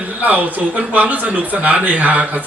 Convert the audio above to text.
เล่าสู่กันฟังหรือสนุกสนานเฮฮา